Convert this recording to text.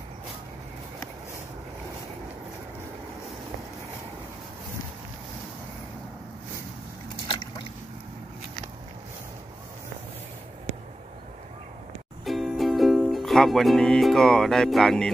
ครับวันนี้ก็ได้ปลานิล